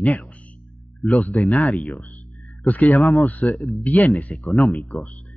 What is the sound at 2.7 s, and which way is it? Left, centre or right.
Speech, left.